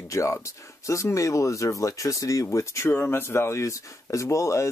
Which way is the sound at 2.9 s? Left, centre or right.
Left.